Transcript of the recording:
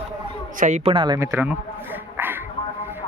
साई पण आलाय मित्रांनो.